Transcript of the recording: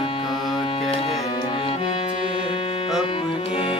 का कहर विच अपनी।